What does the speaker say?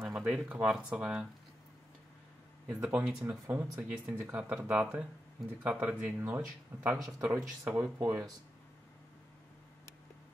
Модель кварцевая. Из дополнительных функций есть индикатор даты, индикатор день-ночь, а также второй часовой пояс.